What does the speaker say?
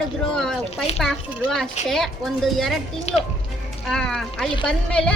Pipe ಹಾಕ್ಸಿದ್ರು ಅಷ್ಟೇ. ಒಂದು 2 ತಿಂಗಳು ಅಲ್ಲಿ ಬಂದಮೇಲೆ.